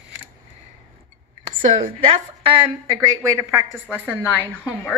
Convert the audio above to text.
So that's a great way to practice lesson 9 homework.